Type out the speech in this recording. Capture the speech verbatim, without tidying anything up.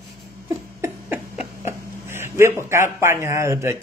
វាបង្កើតបញ្ហាទៅ។